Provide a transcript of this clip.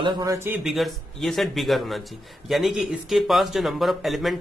होना चाहिए, बिगर, ये सेट बिगर होना चाहिए, यानी कि इसके पास जो number of element.